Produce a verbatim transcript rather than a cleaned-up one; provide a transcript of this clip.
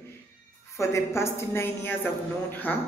For the past nine years I've known her.